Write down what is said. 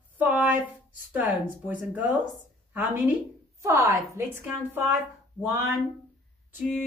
5 stones, boys and girls. How many? 5. Let's count 5. 1, 2,